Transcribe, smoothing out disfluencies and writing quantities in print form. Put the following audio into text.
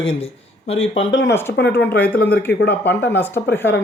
జరిగింది. మరి ఈ పంటలు నష్టపోయినటువంటి రైతులందరికీ కూడా పంట నష్టపరిహారం.